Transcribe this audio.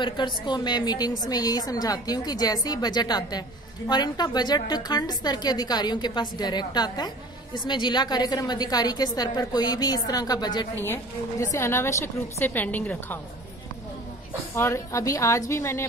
Workers को मैं meetings में यही समझाती हूँ कि जैसे ही बजट आता है, और इनका बजट खंड स्तर के अधिकारियों के पास डायरेक्ट आता है, इसमें जिला कार्यक्रम अधिकारी के स्तर पर कोई भी इस तरह का बजट नहीं है जिसे अनावश्यक रूप से पेंडिंग रखा हो। और अभी आज भी मैंने